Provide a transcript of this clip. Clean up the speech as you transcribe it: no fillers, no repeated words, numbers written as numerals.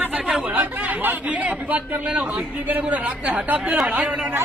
මන්ත්‍රී අපි පත් කරලා එනවා මන්ත්‍රී කෙනෙකුට ලක්ෂ 60ක් දෙනවා නම්.